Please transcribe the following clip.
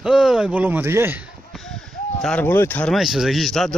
Ай боло омадагӣ. Дар болои тарма истодагӣ ждать.